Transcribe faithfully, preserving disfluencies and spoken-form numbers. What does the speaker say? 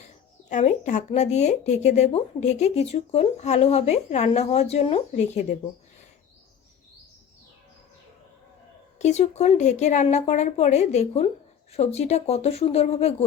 আমি ঢাকনা দিয়ে ঢেকে দেব। ঢেকে কিছুক্ষণ ভালোভাবে রান্না হওয়ার জন্য রেখে দেব। কিছুক্ষণ ঢেকে রান্না করার পরে দেখুন সবজিটা কত সুন্দরভাবে।